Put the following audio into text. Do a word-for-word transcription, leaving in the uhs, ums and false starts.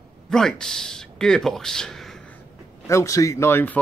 Right, gearbox. L T nine five.